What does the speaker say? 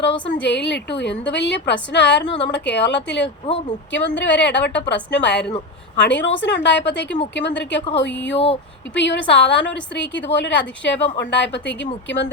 ദിവസം ജയിലിലിട്ടു. എന്ത് വലിയ പ്രശ്നമായിരുന്നു നമ്മുടെ കേരളത്തിൽ. മുഖ്യമന്ത്രി വരെ ഇടപെട്ട പ്രശ്നമായിരുന്നു. ഹണി റോസിനുണ്ടായപ്പോഴത്തേക്ക് മുഖ്യമന്ത്രിക്കൊക്കെ അയ്യോ, ഇപ്പൊ ഈ ഒരു സാധാരണ ഒരു സ്ത്രീക്ക് ഇതുപോലൊരു അധിക്ഷേപം ഉണ്ടായപ്പോഴത്തേക്ക് മുഖ്യമന്ത്രി.